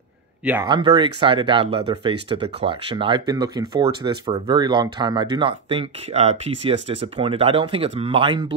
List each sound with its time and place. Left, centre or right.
0.4 s speech: centre